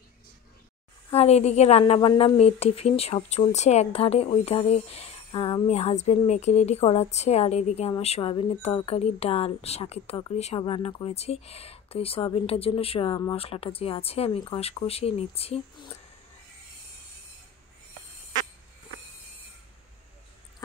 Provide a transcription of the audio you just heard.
আর এদিকে রান্নাবান্না, মেয়ের টিফিন সব চলছে একধারে, ওই ধারে আমি হাজব্যান্ড মেয়েকে রেডি করাচ্ছে। আর এদিকে আমার সয়াবিনের তরকারি, ডাল, শাকের তরকারি সব রান্না করেছি। তো এই সয়াবিনটার জন্য মশলাটা যে আছে আমি কষিয়ে নিচ্ছি।